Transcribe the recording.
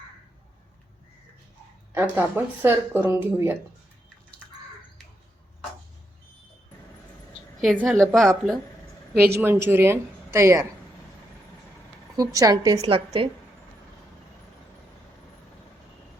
आता आपण सर्व करून घेऊयात. हे झालं पहा आपलं व्हेज मंचुरियन तयार. खूप छान टेस्ट लागते.